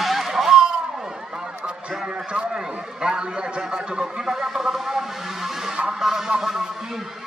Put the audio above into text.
Oh, mantap jaya coy. Nyali aja nggak cukup. Kita lihat pertarungan antara Saponangki.